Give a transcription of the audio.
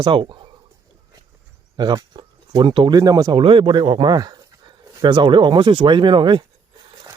เช้า นะครับ ฝนตกลิ้นยามมาเช้าเลยบ่ได้ออกมา แต่เช้าเลยออกมาสวยๆพี่น้องเอ้ย